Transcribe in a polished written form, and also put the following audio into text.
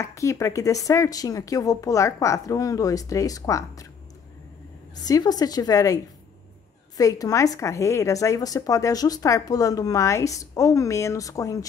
Aqui, pra que dê certinho aqui, eu vou pular 4. 1, 2, 3, 4. Se você tiver aí feito mais carreiras, aí você pode ajustar pulando mais ou menos correntinhas.